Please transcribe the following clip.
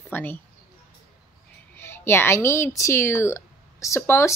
Funny. Yeah, I need to suppose.